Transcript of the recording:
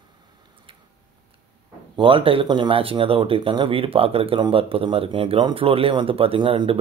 வால் tile கொஞ்சம் மேட்சிங்காக தான் ஒட்டியிருக்காங்க. வீடு பார்க்குறதுக்கு ரொம்ப அற்புதமாக இருக்குங்க. கிரவுண்ட் ஃப்ளோர்லேயே வந்து பார்த்திங்கன்னா 2.